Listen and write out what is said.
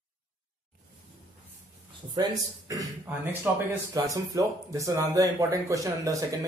So friends, our next topic is transom flow. This is another important question under second.